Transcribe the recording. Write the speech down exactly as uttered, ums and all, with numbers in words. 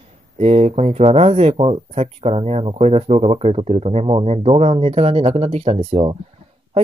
えー、こんにちは。なぜこ、さっきからね、あの、声出し動画ばっかり撮ってるとね、もうね、動画のネタがね、なくなってきたんですよ。はい。